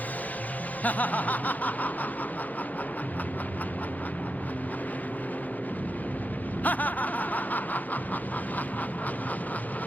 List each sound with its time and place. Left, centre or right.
0.9 s snicker: left
6.6 s snicker: left